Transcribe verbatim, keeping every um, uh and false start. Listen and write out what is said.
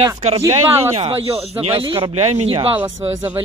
Оскорбляй Ебало меня. Свое завали. Не оскорбляй меня. Ебало свое завали.